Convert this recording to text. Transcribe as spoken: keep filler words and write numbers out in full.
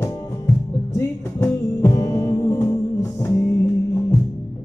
A deep blue sea.